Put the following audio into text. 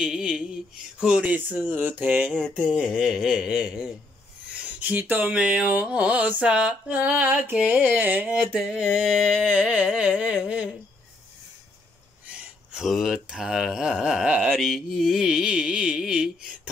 振り捨てて、人目を避けて、二人。